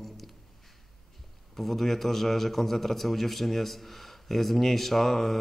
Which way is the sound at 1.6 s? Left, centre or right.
Centre.